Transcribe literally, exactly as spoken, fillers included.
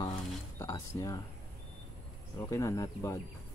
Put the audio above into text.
Ang taas niya. Okay na, not bad.